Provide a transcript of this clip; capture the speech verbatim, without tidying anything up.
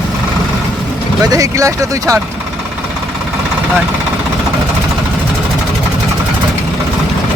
ওই দেখি ক্লাসটা তুই ছাড়। আয়।